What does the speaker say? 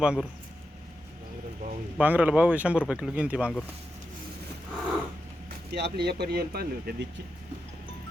बांगूर. बांगराला भाव आहे 100 रुपये किलो गिनती बांगूर. ती आपली व्यापारी यायला पाहिजे होत्या दिची.